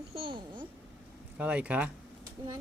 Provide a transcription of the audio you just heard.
หู ก็อะไรอีกคะ มัน